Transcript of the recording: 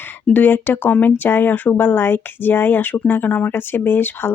দুই একটা কমেন্ট যাই আসুক বা লাইক যাই আসুক না কেন, আমার কাছে বেশ ভালো।